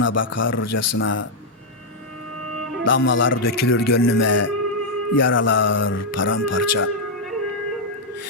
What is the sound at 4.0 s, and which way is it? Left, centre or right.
Speech, left.